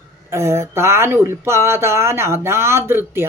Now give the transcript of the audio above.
താൻ ഉൽപാദാൻ അനാദൃത്യ.